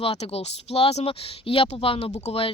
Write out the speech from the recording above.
Звати Ghost Plasma, і я попав на Буковель.